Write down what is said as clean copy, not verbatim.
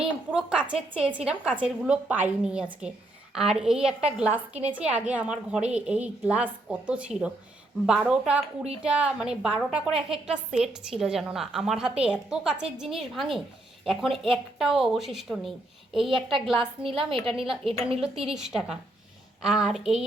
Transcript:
পুরো কাচের চেয়েছিলাম, কাচেরগুলো পাইনি আজকে। আর এই একটা গ্লাস কিনেছি, আগে আমার ঘরে এই গ্লাস কত ছিল, 12টা 20টা, মানে 12টা করে এক একটা সেট ছিল জানো না। আমার হাতে এত কাচের জিনিস ভাঙে, এখন একটাও অবশিষ্ট নেই। এই একটা গ্লাস নিলাম, এটা নিলাম, এটা নিল 30 টাকা। আর এই।